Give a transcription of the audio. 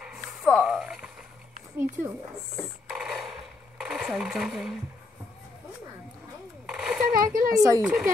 Fuck. Me too. I tried jumping. It's a regular I saw you.